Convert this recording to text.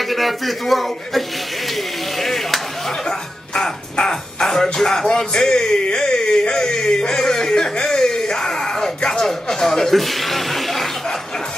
In that fifth row. Hey, hey, hey, hey, gotcha.